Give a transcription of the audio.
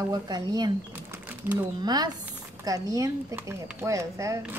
Agua caliente, lo más caliente que se pueda, o sea,